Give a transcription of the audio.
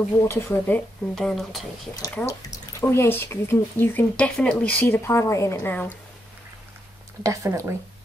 Water for a bit, and then I'll take it back out. Oh yes, you can definitely see the pyrite in it now. Definitely.